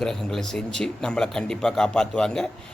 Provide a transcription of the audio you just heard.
கிரகங்களை செஞ்சு நம்மளை கண்டிப்பாக காப்பாற்றுவாங்க.